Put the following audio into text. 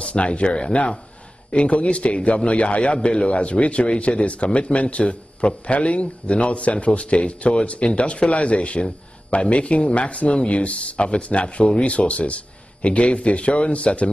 Nigeria. Now, in Kogi State, Governor Yahaya Bello has reiterated his commitment to propelling the North Central State towards industrialization by making maximum use of its natural resources. He gave the assurance at a